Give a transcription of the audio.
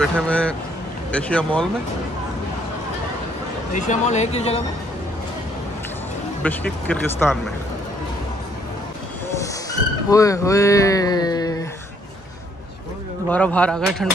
बैठे हुए Asia mall में। एशिया मॉल है किस जगह में? बिश्केक किर्गिस्तान में। ओए होए, दोबारा बाहर आ गए, ठंड।